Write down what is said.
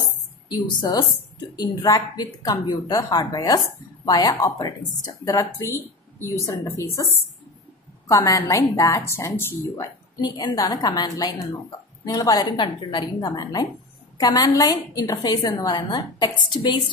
Users to interact with computer hardwares via operating system. There are three user interfaces: command line, batch and GUI. ഇനി എന്താണ് command line എന്ന് നോക്കാം. നിങ്ങൾ പലരും കണ്ടിട്ടുണ്ടായിരിക്കും command line. Command line interface എന്ന് പറയുന്നത് text based.